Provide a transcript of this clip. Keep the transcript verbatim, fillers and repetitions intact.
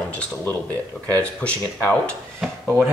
Just a little bit, okay? Just pushing it out. But what